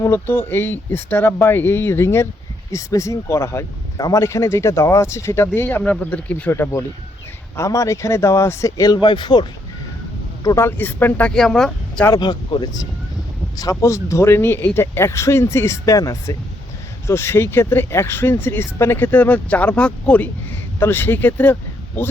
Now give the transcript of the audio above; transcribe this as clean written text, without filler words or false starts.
মূলত এই স্টারাপ বা এই রিংয়ের স্পেসিং করা হয়। আমার এখানে যেটা দেওয়া আছে সেটা দিয়েই আমরা আপনাদেরকে বিষয়টা বলি। আমার এখানে দেওয়া আছে L/4। Total স্প্যানটাকে আমরা 4 ভাগ করেছি। সাপোজ ধরে নিই এইটা 100 ইঞ্চি স্প্যান আছে, তো সেই ক্ষেত্রে 100 ইঞ্চির স্প্যানের ক্ষেত্রে আমরা 4 ভাগ করি, তাহলে সেই ক্ষেত্রে